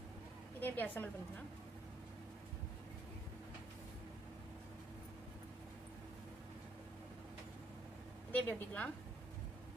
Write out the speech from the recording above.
இதை எப்படி அசம்பிள் பண்ணிக்கலாம். இதை எப்படி ஒட்டிக்கலாம்.